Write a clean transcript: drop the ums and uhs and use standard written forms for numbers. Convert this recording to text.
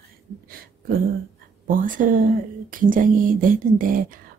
그 멋을 굉장히 내는데.